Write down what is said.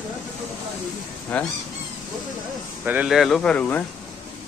हैं? पहले ले लो फिर हुए।